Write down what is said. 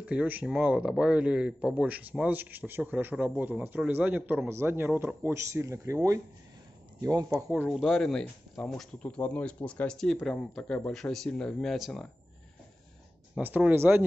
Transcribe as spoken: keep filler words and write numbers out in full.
И очень мало. Добавили побольше смазочки, чтобы все хорошо работало. Настроили задний тормоз. Задний ротор очень сильно кривой. И он, похоже, ударенный, потому что тут в одной из плоскостей прям такая большая сильная вмятина. Настроили задний.